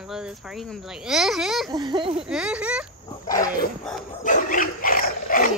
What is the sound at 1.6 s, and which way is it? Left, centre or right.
Speech, centre.